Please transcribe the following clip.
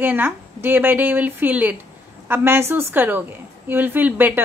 ना, day by day you will feel it, आप महसूस करोगे, you will feel better.